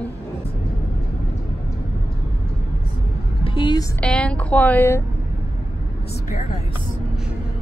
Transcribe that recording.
Peace and quiet. This is paradise.